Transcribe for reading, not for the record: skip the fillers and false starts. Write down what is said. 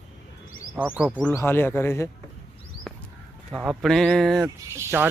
આખો પુલ હાલ્યા કરે છે. તો આપણે ચાર.